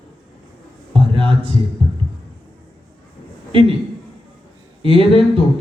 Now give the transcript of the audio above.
പരാജയപ്പെട്ടു. ഇനി ഏദൻ തോട്ടം.